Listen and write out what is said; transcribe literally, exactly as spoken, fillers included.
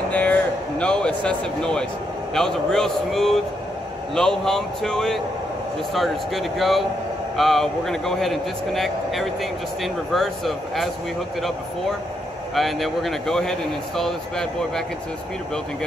There, no excessive noise. That was a real smooth, low hum to it. This starter's good to go. Uh, we're gonna go ahead and disconnect everything just in reverse of as we hooked it up before. Uh, and then we're gonna go ahead and install this bad boy back into this Peterbilt and get